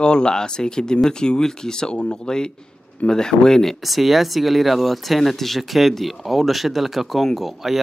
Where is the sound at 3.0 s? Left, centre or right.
Left.